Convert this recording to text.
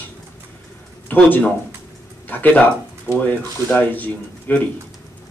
当時の武田防衛副大臣より。